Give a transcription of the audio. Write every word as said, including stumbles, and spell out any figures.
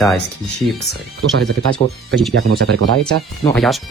Китайські чіпси. Хто шарить за китайську, кажіть, як воно все перекладається. Ну а я ж.